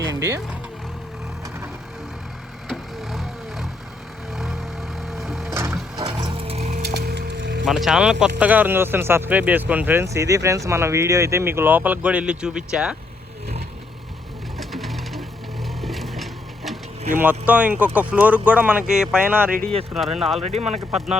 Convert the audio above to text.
అండి. మన ఛానల్ కొత్తగా చూస్తున్న సబ్స్క్రైబ్ చేసుకోండి ఫ్రెండ్స్. ఇది ఫ్రెండ్స్ మన వీడియో అయితే మీకు లోపలికి కూడా వెళ్ళి చూపించా. ఈ మొత్తం ఇంకొక ఫ్లోర్కి కూడా మనకి పైన రెడీ చేసుకున్నారండి. ఆల్రెడీ మనకి 14